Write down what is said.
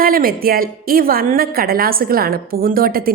എത്തിയാൽ ഈ വർണ്ണ കടലാസുകളാണ് പൂന്തോട്ടത്തിന്റെ.